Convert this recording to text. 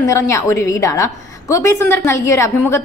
നിറഞ്ഞ ഒരു വീടാണ്. ഗോപി സുന്ദർ നൽകിയൊരു അഭിമുഖ.